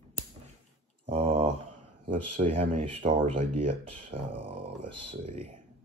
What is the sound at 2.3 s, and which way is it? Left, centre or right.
Speech, right.